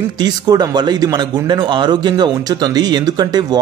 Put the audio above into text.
తీసుకోవడం వల్ల ఇది మన గుండెను ఆరోగ్యంగా ఉంచుతుంది. ఎందుకంటే